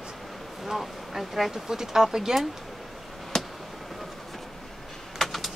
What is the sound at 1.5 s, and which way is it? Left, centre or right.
Speech, centre.